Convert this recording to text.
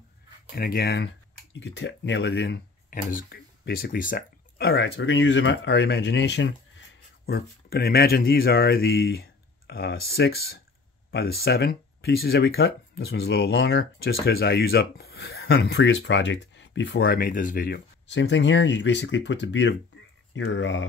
And again, you could nail it in and it's basically set. All right, so we're gonna use our imagination. We're gonna imagine these are the 6 by the 7 pieces that we cut. This one's a little longer just because I used up on a previous project before I made this video. Same thing here, you basically put the bead of your